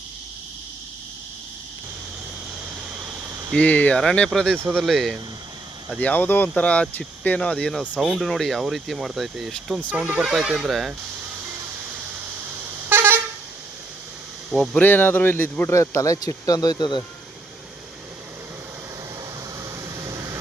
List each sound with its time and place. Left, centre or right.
3.5 s speech: left
4.8 s speech: centre
6.0 s speech: left
6.6 s speech: left
7.9 s speech: centre
9.9 s speech: centre
10.2 s speech: centre
12.9 s vehicle horn: right
14.5 s speech: centre
14.8 s speech: left
15.7 s speech: left